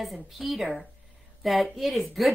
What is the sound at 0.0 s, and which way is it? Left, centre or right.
A woman's voice, centre.